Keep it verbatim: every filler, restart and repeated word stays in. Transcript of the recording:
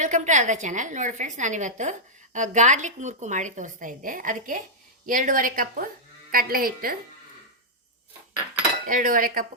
Welcome to other channel. ನೋಡಿ friends, ನಾನಿವತ್ತು garlic ಮುರುಕು ಮಾಡಿ ತೋರಿಸ್ತಾ ಇದ್ದೆ. ಅದಕ್ಕೆ ಎರಡೂವರೆ ಕಪ್ಪು ಕಡಲೆ ಹಿಟ್ಟು, ಎರಡೂವರೆ ಕಪ್ಪು.